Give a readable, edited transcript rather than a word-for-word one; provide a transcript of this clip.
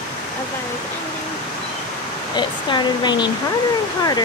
As I was ending, it started raining harder and harder.